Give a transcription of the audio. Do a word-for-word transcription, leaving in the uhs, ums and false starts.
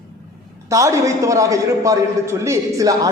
தாடி வைத்தவராக இருப்பார் என்று சொல்லி சில.